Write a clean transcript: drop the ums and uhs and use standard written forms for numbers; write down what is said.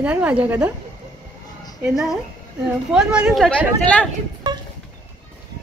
येणार माझ्याकडं, येणार. फोन मध्येच लक्ष. चला.